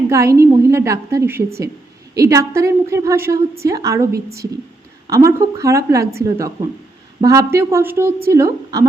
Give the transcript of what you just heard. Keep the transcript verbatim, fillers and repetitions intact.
Gynae মহিলা doctor এসেছেন। এই ডাক্তারের মুখের ভাষা হচ্ছে আরও বিচ্ছিরি। আমার খুব খারাপ লাগছিল তখন, ভাবতেও কষ্ট হচ্ছিল। আমার।